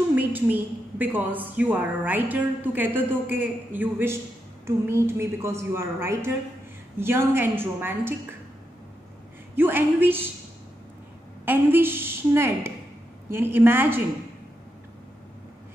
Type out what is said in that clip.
Meet me because you are a writer. તું કહેતો હતો કે you wish to meet me because you are a writer, young and romantic. You envisioned, યાની imagine.